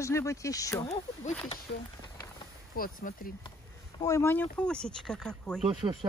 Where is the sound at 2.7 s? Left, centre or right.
Left.